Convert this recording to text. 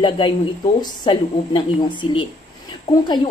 Ilagay mo ito sa loob ng iyong silid. Kung kayo